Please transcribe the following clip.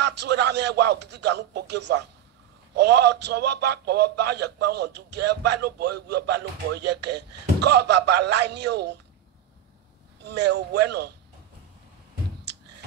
Tuera mwẹ wa ogidigan ne ukpogieva. Ọ tuẹ vbe ọba kpọ vbe ọba ye ẹkpẹn ọmọ dugie, ọba lobọ ewi, ọba lobọ iyẹkẹ. Kọ baba la ni o. Mẹ owẹ nọ.